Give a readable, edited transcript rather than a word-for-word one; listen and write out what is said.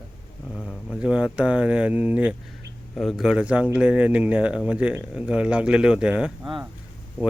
हां, म्हणजे आता घड चांगले निघण्या म्हणजे लागलेले होते. हां. हां.